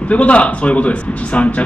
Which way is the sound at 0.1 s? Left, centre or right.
Left.